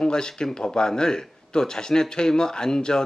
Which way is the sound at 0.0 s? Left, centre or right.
Centre.